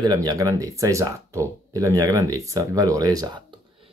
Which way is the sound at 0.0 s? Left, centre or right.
Centre.